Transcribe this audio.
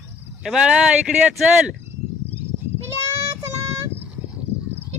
ए बाळा, इकडे ये, चल. पिल्या, चला.